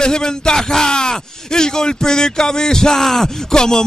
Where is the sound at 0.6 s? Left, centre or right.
Centre.